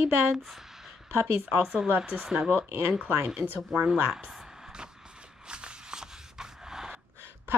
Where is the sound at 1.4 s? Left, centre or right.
Right.